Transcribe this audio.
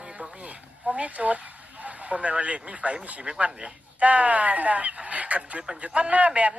บ่มี บ่มีจุด บ่แม่นว่าเลขมีไฟมีขี้แมงวันนี่ จ้าจ้า คันจุดมันจะ มันมาแบบ